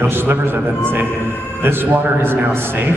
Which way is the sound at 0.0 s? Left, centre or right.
Right.